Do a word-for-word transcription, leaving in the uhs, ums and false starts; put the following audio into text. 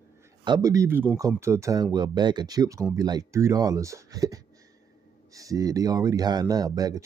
I believe it's gonna come to a time where a bag of chips gonna be like three dollars. Shit, they already high now. A bag of